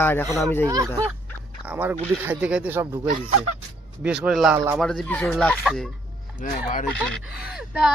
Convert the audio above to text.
আর এখন আমি যাই কোনটা, আমার গুটি খাইতে খাইতে সব ঢুকাই দিছে, বিশেষ করে লাল আমার যে পিছনে লাগছে। হ্যাঁ, বাইরে।